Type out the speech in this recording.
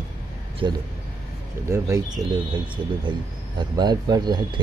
चलो चलो भाई, चलो भाई, चलो भाई, अखबार पढ़ रहे थे।